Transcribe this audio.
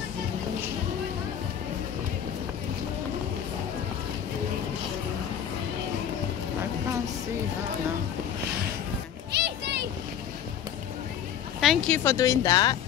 I can't see her now. Thank you for doing that.